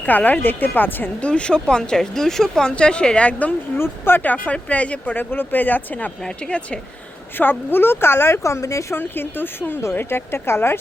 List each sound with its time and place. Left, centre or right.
0.0 s speech: centre
1.3 s speech: centre
3.8 s speech: left; by 6.7 s centre
7.3 s speech: left